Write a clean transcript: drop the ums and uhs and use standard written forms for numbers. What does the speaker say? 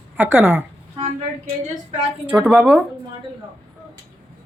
అక్కనా? 100 kgs packing. చోటు బాబు. మాటలు కావు.